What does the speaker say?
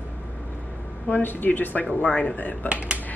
I wanted to do just like a line of it, but